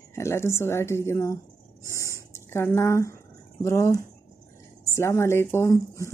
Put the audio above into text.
എല്ലാവരും സുഖമായിട്ടിരിക്കുന്നു. കണ്ണാ ബ്രോ, അസ്സലാമു അലൈക്കും.